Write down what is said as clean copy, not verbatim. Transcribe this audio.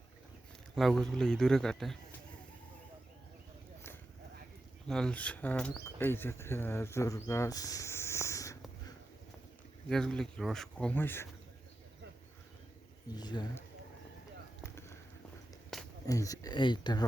লাউ গাছগুলো ইঁদুরে কাটে। লাল শাক, এই যে খেজুর গাছ, গাছগুলো কি রস কম হয়েছে? এই যে এইটা।